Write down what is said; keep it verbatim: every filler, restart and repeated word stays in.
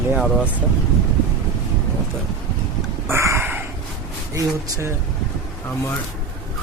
আরও আছে। এই হচ্ছে আমার।